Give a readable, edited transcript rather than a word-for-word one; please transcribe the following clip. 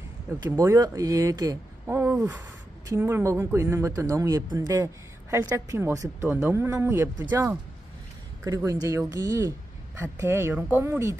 이렇게 모여 이렇게 어우 빗물 머금고 있는 것도 너무 예쁜데 활짝 핀 모습도 너무너무 예쁘죠? 그리고 이제 여기 밭에 이런 꽃무리.